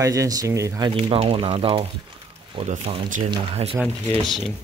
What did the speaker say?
一件行李，他已经帮我拿到我的房间了，还算贴心。